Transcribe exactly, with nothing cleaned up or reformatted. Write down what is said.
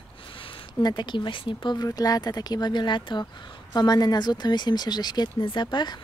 Na taki właśnie powrót lata, takie babie lato łamane na złotą jesień, myślę, że świetny zapach.